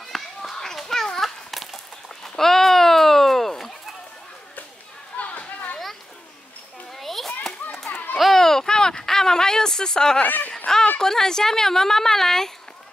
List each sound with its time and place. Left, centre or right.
0.1 s children playing: centre
1.2 s horse: centre
5.1 s chatter: left
6.9 s children playing: centre
7.9 s children playing: left
8.2 s a sound: centre
10.2 s speech: left
11.0 s speech: centre